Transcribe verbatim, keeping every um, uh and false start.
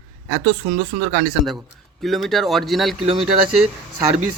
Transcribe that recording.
এত সুন্দর সুন্দর কন্ডিশন দেখো। Kilometre, original kilometre আছে, সার্ভিস।